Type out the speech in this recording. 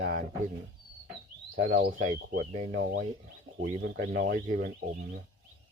นานขึ้น ถ้าเราใส่ขวดน้อยๆขุยมันก็น้อยที่มันอมนะ